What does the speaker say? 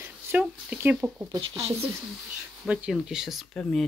Все, такие покупочки. Сейчас ботинки сейчас померяем.